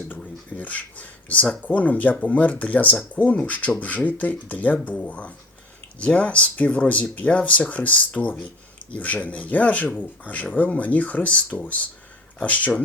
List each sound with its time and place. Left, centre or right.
0.5 s speech: left
12.4 s speech: left